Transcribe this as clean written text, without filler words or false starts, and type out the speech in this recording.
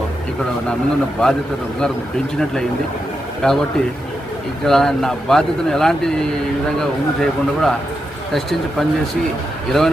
ఇక్కడ నా మీద ఉన్న బాధ్యతను ఇంకా పెంచినట్లయింది. కాబట్టి ఇక్కడ నా బాధ్యతను ఎలాంటి విధంగా ఉమ్ము చేయకుండా కూడా కష్టించి పనిచేసి 20.